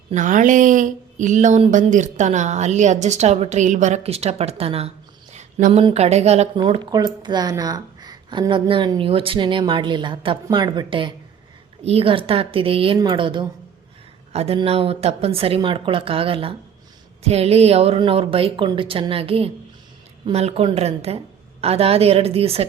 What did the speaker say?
ನಾಳೆ ಇಲ್ಲವನು ಬಂದಿರ್ತಾನ, ಅಲ್ಲಿ ಅಡ್ಜಸ್ಟ್ ಆಗಿಬಿಟ್ರೆ ಇಲ್ಲಿ ಬರೋಕ್ಕೆ ಇಷ್ಟಪಡ್ತಾನ, ನಮ್ಮನ್ನು ಕಡೆಗಾಲಕ್ಕೆ ನೋಡ್ಕೊಳ್ತಾನ ಅನ್ನೋದನ್ನ ನಾನು ಯೋಚನೆನೇ ಮಾಡಲಿಲ್ಲ. ತಪ್ಪು ಮಾಡಿಬಿಟ್ಟೆ. ಈಗ ಅರ್ಥ ಆಗ್ತಿದೆ, ಏನು ಮಾಡೋದು, ಅದನ್ನು ನಾವು ತಪ್ಪನ್ನು ಸರಿ ಮಾಡ್ಕೊಳಕ್ಕಾಗಲ್ಲ ಹೇಳಿ ಅವ್ರನ್ನ ಅವ್ರು ಬೈಕೊಂಡು ಚೆನ್ನಾಗಿ ಮಲ್ಕೊಂಡ್ರಂತೆ. ಅದಾದ 2 ದಿವಸಕ್ಕೆ.